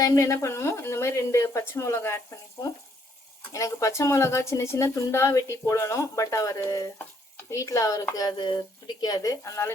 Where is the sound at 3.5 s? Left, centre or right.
Left.